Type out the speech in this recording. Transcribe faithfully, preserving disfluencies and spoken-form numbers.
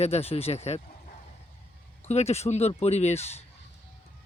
আর সরিষা ক্ষেত। খুব একটা সুন্দর পরিবেশ।